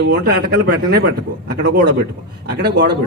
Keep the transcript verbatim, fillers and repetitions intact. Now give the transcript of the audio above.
వంట అటకలు పెట్టనే పెట్టుకో, అక్కడ గోడ పెట్టుకో, అక్కడ గోడ పెట్టుకో.